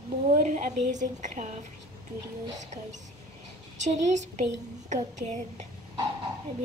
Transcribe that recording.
More amazing craft videos, guys. Cherry is pink again.